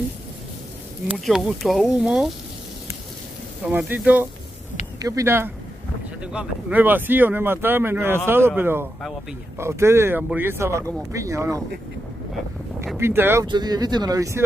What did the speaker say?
Mucho gusto a humo. Tomatito, ¿qué opina? Ya tengo hambre. No es vacío, no es matame, no es asado, pero va piña. Para ustedes hamburguesa va como piña, ¿o no? ¿Qué pinta gaucho tiene? ¿Viste con la visera?